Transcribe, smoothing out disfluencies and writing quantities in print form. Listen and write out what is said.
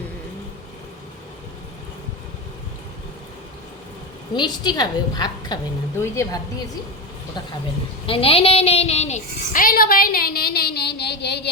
মিষ্টি খাবে, ও ভাত খাবে না। দই দিয়ে ভাত দিয়েছি, ওটা খাবে না। এই নেই নেই নেই নেই নেই, এই লো ভাই, নেই নেই নেই নেই নেই, এই।